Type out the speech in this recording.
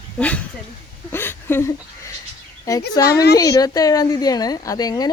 എക്സാമിന് 27-ാം തീയതിയാണ്. അതെങ്ങനെ?